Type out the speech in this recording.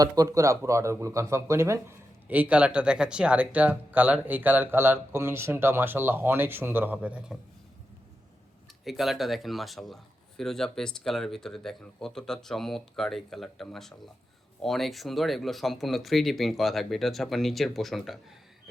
চটপট করে আপুর অর্ডারগুলো কনফার্ম করে নেবেন। এই কালারটা দেখাচ্ছি, আরেকটা কালার। এই কালার কম্বিনেশনটা মাশাল্লাহ অনেক সুন্দর হবে। দেখেন এই কালারটা দেখেন মাশাল্লাহ, ফিরোজা পেস্ট কালারের ভিতরে দেখেন কতটা চমৎকার এই কালারটা, মাশাল্লাহ অনেক সুন্দর। এগুলো সম্পূর্ণ 3D print করা থাকবে। এটা হচ্ছে আপনার নিচের পোর্শনটা।